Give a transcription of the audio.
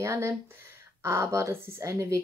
Aber das ist eine